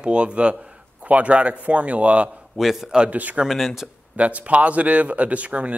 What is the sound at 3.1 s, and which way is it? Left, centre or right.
Speech, right.